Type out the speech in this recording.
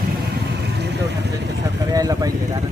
उद्धव ठाकरेंचं सरकार यायला पाहिजे, कारण.